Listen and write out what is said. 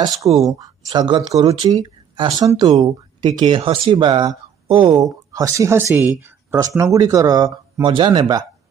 କ୍ଲାସକୁ ସ୍ୱାଗତ କରୁଛି। ଆସନ୍ତୁ ଟିକେ ହସିବା ଓ ହସି ହସି ପ୍ରଶ୍ନଗୁଡ଼ିକର ମଜା ନେବା।